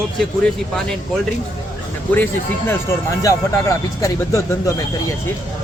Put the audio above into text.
છે કુરેશી પાન and cold drinks અને Qureshi signal store, માંજા, ફટાકડા, પિચકારી, બધો જ ધંધો અમે કરીએ છીએ.